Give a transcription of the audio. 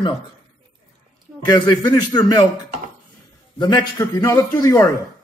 Milk. Okay, as they finish their milk, the next cookie. No, let's do the Oreo.